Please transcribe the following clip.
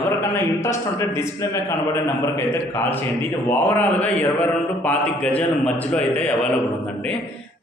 ఎవరికన్నా ఇంట్రెస్ట్ ఉంటే డిస్ప్లే మీద కనబడే నెంబర్కి అయితే కాల్ చేయండి. ఇది ఓవరాల్గా 22-25 గజాల మధ్యలో అయితే అవైలబుల్ ఉందండి.